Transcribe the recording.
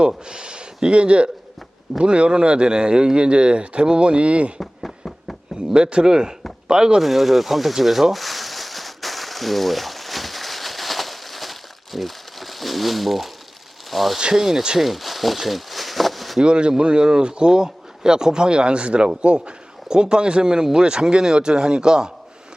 이게 이제 문을 열어놔야 되네. 이게 이제 대부분 이 매트를 빨거든요. 저 광택집에서. 이게 뭐야? 이건 뭐, 아, 체인이네, 체인. 공체인. 이거를 이제 문을 열어놓고, 야, 곰팡이가 안 쓰더라고. 꼭 곰팡이 쓰면 물에 잠겨내 어쩌냐 하니까.